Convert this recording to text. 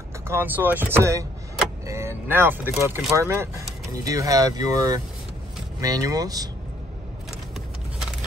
Console, I should say. And now for the glove compartment, and you do have your manuals.